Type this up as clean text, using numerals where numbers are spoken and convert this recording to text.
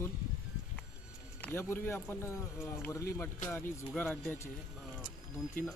यापूर्वी आपण वरली मटका आणि जुगार अड्ड्याचे 2-3.